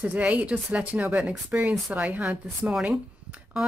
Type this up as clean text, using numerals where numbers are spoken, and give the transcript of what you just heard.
Today, just to let you know about an experience that I had this morning.